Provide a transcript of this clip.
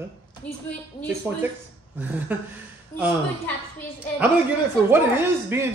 New spoon, 6.6. New spoon tap squeeze. I'm going to give it for what it is, being